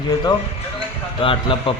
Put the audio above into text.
ગયો તો આટલા.